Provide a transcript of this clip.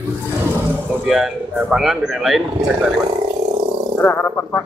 kemudian pangan dan lain-lain bisa kita lewati. Ada harapan Pak?